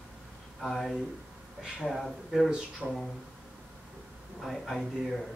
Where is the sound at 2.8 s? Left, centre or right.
Right.